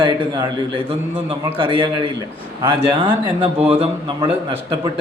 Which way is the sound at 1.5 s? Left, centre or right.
Right.